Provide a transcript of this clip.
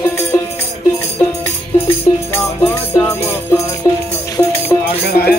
(no speech)